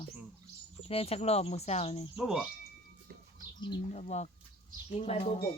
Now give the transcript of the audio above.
เล่นสักรอบมื้อเช้านี่ บ่บอก บ่บอก กินใบบัวบก